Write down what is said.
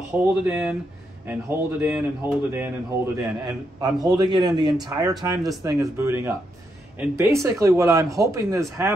Hold it in and hold it in and hold it in and hold it in. And I'm holding it in the entire time this thing is booting up. And basically what I'm hoping this happens.